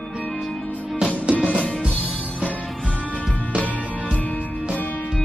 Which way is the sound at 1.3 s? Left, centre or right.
Left.